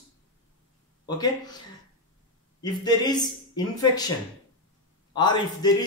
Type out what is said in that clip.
Okay, if there is infection or if there is